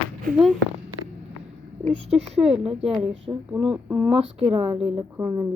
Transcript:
Ve işte şöyle diğer yüzü. Bunu maskeli haliyle kullanabilirsiniz.